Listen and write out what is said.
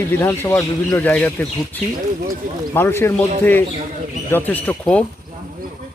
বিধানসভার বিভিন্ন জায়গাতে ঘুরছি, মানুষের মধ্যে যথেষ্ট ক্ষোভ।